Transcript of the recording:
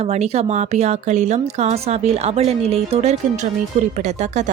வணிக மாபியாக்களிலும் காசாவில் அவல நிலை தொடர்கின்றமை குறிப்பிடத்தக்கது.